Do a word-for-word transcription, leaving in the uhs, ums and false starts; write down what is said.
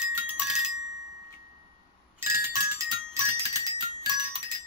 (no speech)